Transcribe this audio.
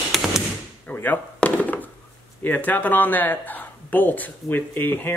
There we go. Yeah, tapping on that bolt with a hammer.